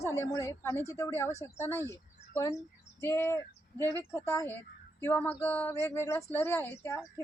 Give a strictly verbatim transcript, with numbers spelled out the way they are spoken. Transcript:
झाल्यामुळे पाण्याची तेवढी आवश्यकता नाही आहे, पण जे जैविक खतं आहेत किंवा मग वेगवेगळ्या स्लरी आहेत त्या.